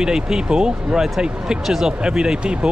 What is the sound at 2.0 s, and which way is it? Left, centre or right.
Speech, centre.